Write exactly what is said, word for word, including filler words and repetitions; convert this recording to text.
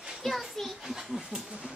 You'll see.